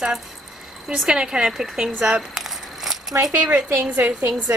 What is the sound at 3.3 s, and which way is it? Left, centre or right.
Speech, right.